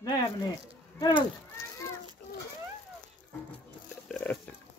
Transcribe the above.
ले अपने। चल।